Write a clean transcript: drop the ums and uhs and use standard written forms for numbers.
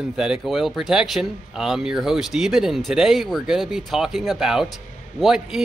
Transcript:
Synthetic Oil Protection. I'm your host, Eben, and today we're going to be talking about what